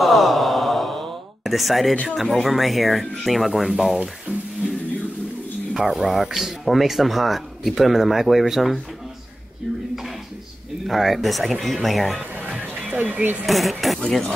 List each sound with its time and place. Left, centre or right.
0.0 s a sound: centre
2.0 s speech: centre
5.7 s speech: centre
10.9 s speech: centre
12.9 s speech: right
13.5 s speech: centre